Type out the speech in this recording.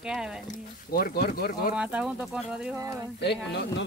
Gor, gor, gor, gor. Como está junto con Rodrigo. No, no.